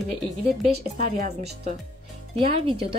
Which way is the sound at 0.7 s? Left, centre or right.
Right.